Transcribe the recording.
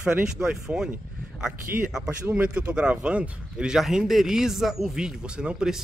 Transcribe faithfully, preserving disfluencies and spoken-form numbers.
Diferente do iPhone, aqui, a partir do momento que eu tô gravando, ele já renderiza o vídeo, você não precisa.